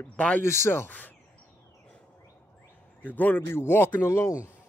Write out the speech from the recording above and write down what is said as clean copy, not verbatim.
By yourself. You're going to be walking alone.